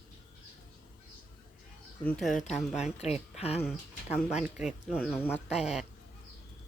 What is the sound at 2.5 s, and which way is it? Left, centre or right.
Speech, centre.